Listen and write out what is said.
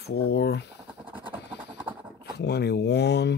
4, 21.